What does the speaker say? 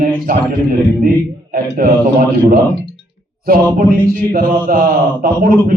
Start చేయడం జరిగింది at Somajiguda. So అప్పటి నుంచి తర్వాత తమ్ముడు.